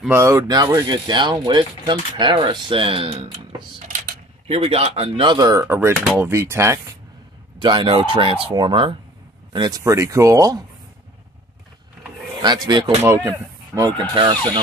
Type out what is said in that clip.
Mode. Now we're going to get down with comparisons. Here we got another original VTech Dino Transformer, and it's pretty cool. That's vehicle mode comparison.